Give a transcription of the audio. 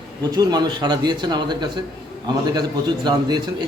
প্রচুর মানুষ সাড়া দিয়েছেন আমাদের কাছে প্রচুর ত্রাণ দিয়েছেন।